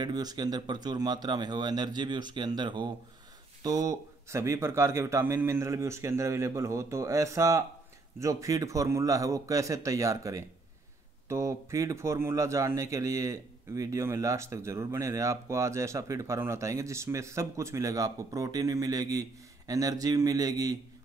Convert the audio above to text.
भी उसके अंदर प्रचुर मात्रा में हो, एनर्जी भी उसके अंदर हो, तो सभी प्रकार के विटामिन मिनरल भी उसके अंदर अवेलेबल हो, तो ऐसा जो फीड फार्मूला है वो कैसे तैयार करें। तो फीड फार्मूला जानने के लिए वीडियो में लास्ट तक ज़रूर बने रहे। आपको आज ऐसा फीड फार्मूला बताएंगे जिसमें सब कुछ मिलेगा आपको, प्रोटीन भी मिलेगी, एनर्जी भी मिलेगी।